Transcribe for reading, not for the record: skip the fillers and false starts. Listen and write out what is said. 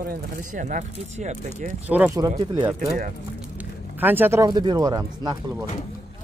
Endi qilishyapti, narxi ketishyapti, aka. So'rab-so'rab ketilyapti. Qancha atrofida berib yuboramiz naqd puli borgan?